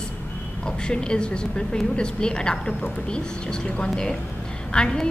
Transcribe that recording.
Option is visible for you, display adapter properties. Just click on there, and here